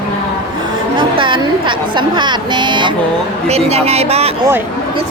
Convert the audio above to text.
น้องตันสัมภาษณ์แน่ ครับผม เป็นยังไงบ้าง โอ้ยคือ